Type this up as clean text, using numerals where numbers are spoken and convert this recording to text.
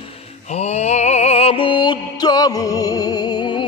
Amu d'amu.